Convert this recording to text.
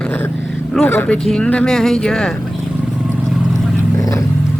ลูกเอาไปทิ้งถ้าแม่ให้เยอะ